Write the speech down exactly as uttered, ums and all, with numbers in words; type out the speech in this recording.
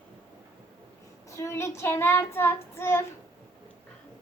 Tüylü kemer taktım.